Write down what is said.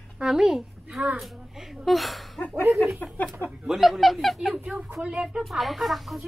আমি? হ্যাঁ। বলি বলি বলি। ইউটিউব খুললে একটা তারকা রাক্ষসী।